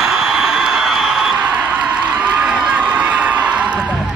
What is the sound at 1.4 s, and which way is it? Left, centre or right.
Crowd, right.